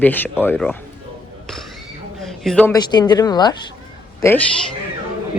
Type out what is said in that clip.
5 euro. %15 de indirim var. 5.